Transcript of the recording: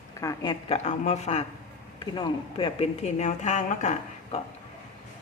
ค่ะแอดก็เอามาฝากพี่น้องเพื่อเป็นที่แนวทางเนาะค่ะก็